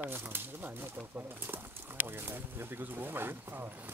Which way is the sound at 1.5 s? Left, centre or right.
Right.